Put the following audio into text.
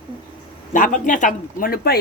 Dapat nga, sa ano pa eh.